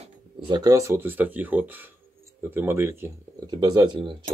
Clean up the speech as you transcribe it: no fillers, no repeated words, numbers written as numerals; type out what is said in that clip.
Заказ вот из таких вот этой модельки. Это обязательно.